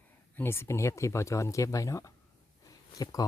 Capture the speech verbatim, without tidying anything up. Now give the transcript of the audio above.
อันนี้สิเป็นเห็ดที่บ่าวจอนเก็บไว้เนาะ เก็บกอง